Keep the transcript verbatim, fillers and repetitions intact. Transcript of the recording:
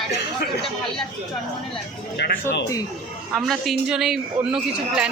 সত্যি আমরা তিনজনেই অন্য কিছু প্ল্যান।